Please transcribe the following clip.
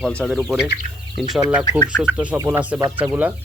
ফলসাদের উপরে। ইনশাল্লাহ খুব সুস্থ সবল আছে বাচ্চাগুলা।